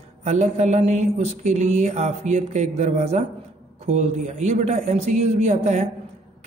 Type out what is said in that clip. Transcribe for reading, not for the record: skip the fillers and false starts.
अल्लाह ताला ने उसके लिए आफ़ियत का एक दरवाज़ा खोल दिया। ये बेटा MCQs भी आता है।